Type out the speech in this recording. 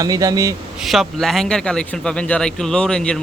দামি দামি সব লেহেঙ্গার কালেকশন পাবেন যারা একটু লো রেঞ্জের।